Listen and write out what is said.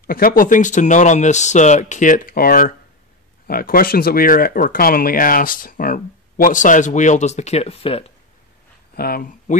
A couple of things to note on this kit are questions that we are commonly asked are, what size wheel does the kit fit? We